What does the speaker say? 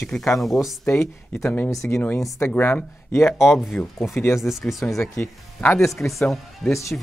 De clicar no gostei e também me seguir no Instagram. E é óbvio, conferir as descrições aqui, a descrição deste